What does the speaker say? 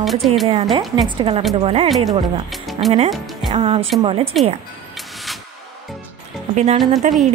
Over ചെയ്യാതെ next colour ഇതുപോലെ add ചെയ്ത് കൊടുക്കുക. അങ്ങനെ ആവശ്യം പോലെ ചെയ്യാം. അപ്പോൾ ഇതാണ് ഇന്നത്തെ വീഡിയോ.